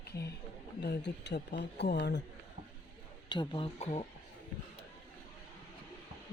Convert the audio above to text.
Okay, അതായത് tobacco ആണ്, tobacco.